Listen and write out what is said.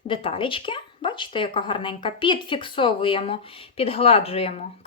Деталічки, бачите, яка гарненька. Підфіксовуємо, підгладжуємо.